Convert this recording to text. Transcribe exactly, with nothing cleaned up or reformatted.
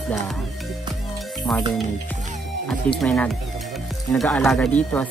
The Mother Nature. At least may nag nag-aalaga dito.